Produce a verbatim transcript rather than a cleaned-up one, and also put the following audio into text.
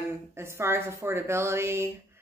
As far as affordability,